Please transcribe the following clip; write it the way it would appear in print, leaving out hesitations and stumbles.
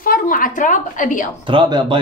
مع تراب أبيض. تراب.